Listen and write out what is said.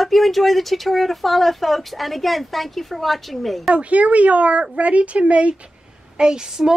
Hope you enjoy the tutorial to follow, folks, and again, thank you for watching me. So here we are ready to make a small